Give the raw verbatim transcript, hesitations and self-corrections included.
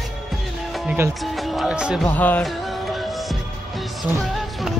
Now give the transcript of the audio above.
निकल पार्क से बाहर। तो।